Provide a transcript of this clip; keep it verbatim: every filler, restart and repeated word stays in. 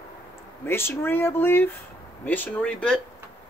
Masonry, I believe? Masonry bit.